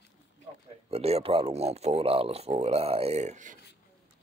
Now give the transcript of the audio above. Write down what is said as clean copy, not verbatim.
Okay. But they'll probably want $4 for it, I ask.